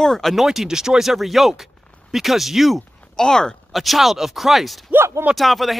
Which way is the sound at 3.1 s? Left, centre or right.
Centre.